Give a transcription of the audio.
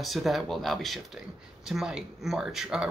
So that will now be shifting to my March